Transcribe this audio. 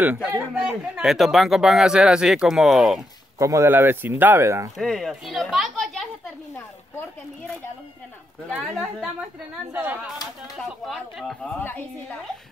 Estos bancos van a ser así como de la vecindad, ¿verdad? Sí, así Y los bancos ya se terminaron, porque mire, ya los estrenamos. Ya los estamos estrenando. Ajá.